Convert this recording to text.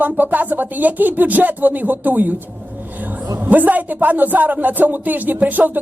Вам показувати, який бюджет вони готують. Ви знаєте, пан Азаров на цьому тижні прийшов до